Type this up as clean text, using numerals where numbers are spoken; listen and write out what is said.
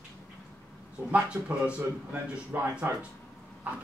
So match a person and then just write out.